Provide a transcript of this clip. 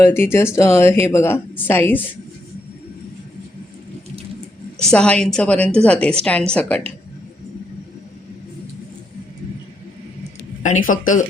ती जस्ट हे बघा, साईज 6 इंचपर्यंत जाते स्टँड सकट. आणि फक्त.